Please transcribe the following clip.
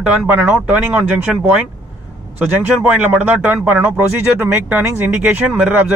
Turn பண்ணணும். Turning on junction point. So junction பாயிண்ட்ல மட்டும் தான் டர்ன் பண்ணணும். Procedure to make turnings, indication, mirror.